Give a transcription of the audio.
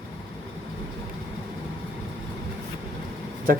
যাক।